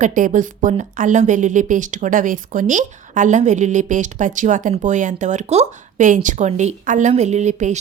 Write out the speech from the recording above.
1 table spoon అల్లం వెల్లుల్లి paste కూడా వేసుకొని అల్లం వెల్లుల్లి పేస్ట్ పచ్చివాసన పోయేంత వరకు వేయించుకోండి. అల్లం వెల్లుల్లి పేస్ట్.